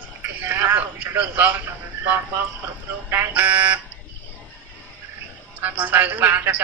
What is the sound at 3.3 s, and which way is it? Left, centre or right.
Speech, right.